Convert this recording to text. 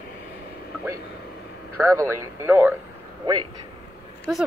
Wait. Traveling north. Wait. This is a